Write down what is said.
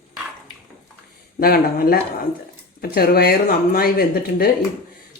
ഇതാ കണ്ടോ, നല്ല ചെറുപയർ നന്നായി വെന്തിട്ടുണ്ട്. ഈ